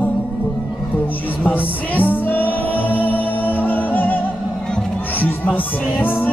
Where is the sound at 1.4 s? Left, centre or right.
Left.